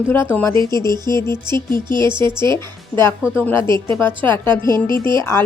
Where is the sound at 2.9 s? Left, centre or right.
Centre.